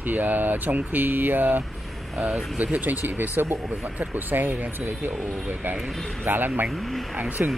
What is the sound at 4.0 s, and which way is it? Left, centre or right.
Speech, right.